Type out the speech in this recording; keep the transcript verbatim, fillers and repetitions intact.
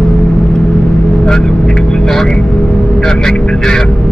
Also nichts zu sagen, perfekt bisher.